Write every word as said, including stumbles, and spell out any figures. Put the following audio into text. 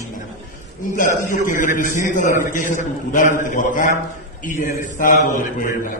Un platillo que representa la riqueza cultural de Tehuacán y del estado de Puebla.